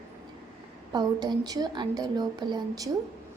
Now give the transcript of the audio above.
పౌటంచు అంటే లోపలి అంచు.